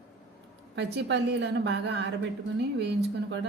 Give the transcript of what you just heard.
పచ్చి పల్లీలను బాగా ఆరబెట్టుకుని వేయించుకుని కూడా.